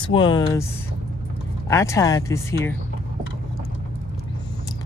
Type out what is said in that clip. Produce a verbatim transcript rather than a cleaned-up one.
Was, I tied this here.